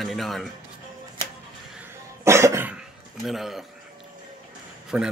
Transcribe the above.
And then a friend